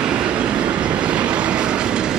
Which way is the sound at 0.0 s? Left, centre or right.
Right.